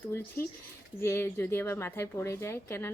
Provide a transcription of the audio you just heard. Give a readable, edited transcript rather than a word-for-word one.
তুলছি যে যদি আবার মাথায় পড়ে যায়, কেননা।